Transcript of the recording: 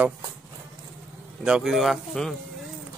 ଯାও, ଯାও କିଣିବା।